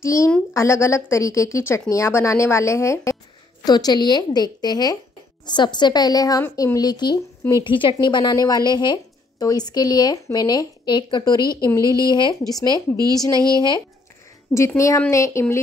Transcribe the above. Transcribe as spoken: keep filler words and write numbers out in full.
तीन अलग अलग तरीके की चटनियाँ बनाने वाले हैं। तो चलिए देखते हैं। सबसे पहले हम इमली की मीठी चटनी बनाने वाले हैं। तो इसके लिए मैंने एक कटोरी इमली ली है जिसमें बीज नहीं है। जितनी हमने इमली।